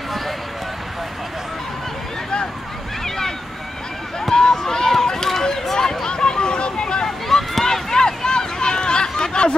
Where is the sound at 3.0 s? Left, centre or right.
Centre.